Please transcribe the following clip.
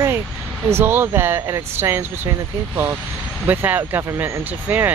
It was all about an exchange between the people without government interference.